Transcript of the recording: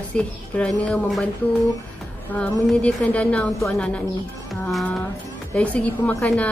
Kasih kerana membantu menyediakan dana untuk anak-anak ni. Dari segi pemakanan.